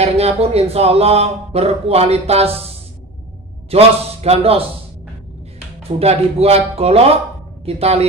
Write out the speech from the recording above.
Airnya pun insya Allah berkualitas jos gandos. Sudah dibuat golok, kita lihat.